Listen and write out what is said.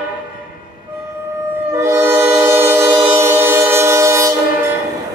(no speech)